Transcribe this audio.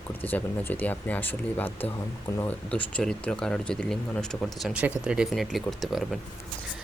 করতে যাবেন না। যদি আপনি আসলেই বাধ্য হন, কোনো দুশ্চরিত্র কারোর যদি লিঙ্গ নষ্ট করতে চান, সেক্ষেত্রে ডেফিনেটলি করতে পারবেন।